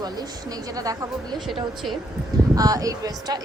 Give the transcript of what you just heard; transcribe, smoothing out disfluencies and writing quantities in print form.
44। Next যেটা দেখাবো বিয়ে সেটা হচ্ছে এই ড্রেসটা।